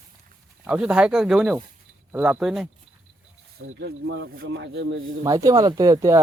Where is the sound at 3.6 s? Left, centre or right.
Right.